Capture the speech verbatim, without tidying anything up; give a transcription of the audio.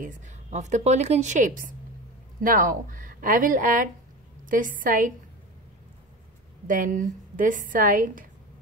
Of the polygon shapes. Now I will add this side, then this side.